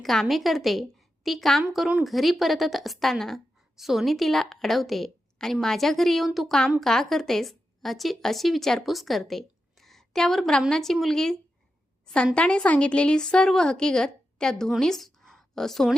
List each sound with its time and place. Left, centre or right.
0.0 s a woman's voice: centre
9.8 s a sound: centre
10.7 s a woman's voice: centre